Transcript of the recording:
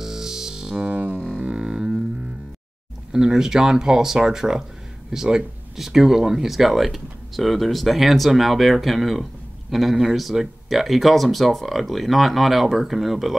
And then there's Jean-Paul Sartre, who's like, just Google him. He's got like, so there's the handsome Albert Camus, and then there's the guy, he calls himself ugly. Not Albert Camus, but